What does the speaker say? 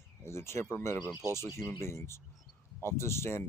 and the temperament of impulsive human beings often stand